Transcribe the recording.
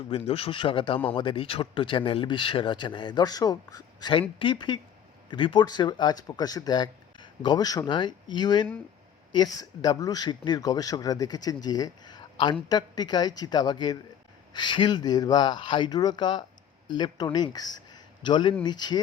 বৃন্দ, সুস্বাগতম আমাদের এই ছোট্ট চ্যানেল বিশ্বের রচনায়। দর্শক, সায়েন্টিফিক রিপোর্টসে আজ প্রকাশিত এক গবেষণায় UNSW সিডনির গবেষকরা দেখেছেন যে আন্টার্কটিকায় চিতাবাঘের শিলদের বা হাইড্রোকা লেপটোনিক্স জলের নিচে।